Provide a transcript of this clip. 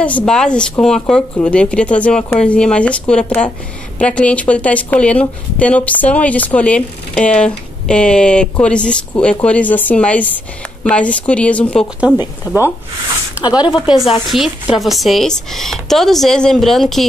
Bases com a cor cruda. Eu queria trazer uma corzinha mais escura pra cliente poder estar escolhendo, tendo a opção aí de escolher cores assim mais escurinhas um pouco também, tá bom? Agora eu vou pesar aqui pra vocês. Todos eles, lembrando que